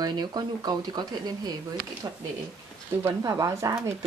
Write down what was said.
Nếu có nhu cầu thì có thể liên hệ với kỹ thuật để tư vấn và báo giá về.